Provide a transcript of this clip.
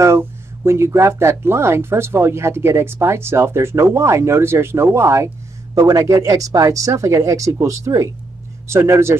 When you graph that line, first of all, you have to get x by itself. There's no y. Notice there's no y. But when I get x by itself, I get x equals 3. So notice there's